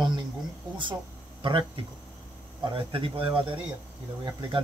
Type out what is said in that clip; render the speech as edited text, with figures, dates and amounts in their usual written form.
Ningún uso práctico para este tipo de batería y le voy a explicar.